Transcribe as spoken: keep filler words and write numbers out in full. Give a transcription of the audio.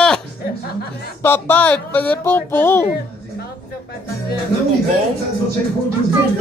Papai, fazer pum-pum. Fala pro seu pai fazer. Pum-pum.